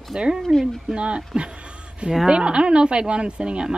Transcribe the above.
They're not. Yeah. I don't know if I'd want them sitting at my